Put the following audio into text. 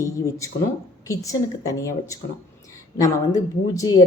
நெய் வச்சுக்கணும், கிச்சனுக்கு தனியாக வச்சுக்கணும். நம்ம வந்து பூஜை.